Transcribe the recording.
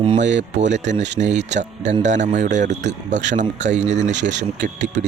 ഉമ്മയെപ്പോലെ തന്നെ സ്നേഹിച്ച രണ്ടാനമ്മയുടെ അടുത്ത് ഭക്ഷണം കഴിഞ്ഞതിന് ശേഷം കെട്ടിപ്പിടിച്ച്.